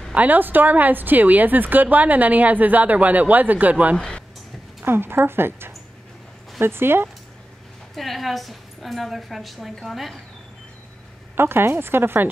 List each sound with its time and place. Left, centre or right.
0.1 s speech: right
4.8 s speech: right
7.9 s a woman's voice: centre
11.3 s speech: right